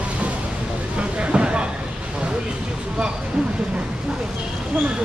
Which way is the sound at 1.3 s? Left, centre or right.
Right.